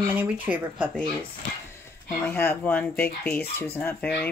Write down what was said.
Mini retriever puppies. And we have one big beast who's not very